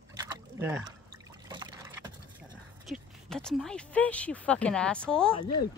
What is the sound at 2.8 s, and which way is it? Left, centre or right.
Speech, centre.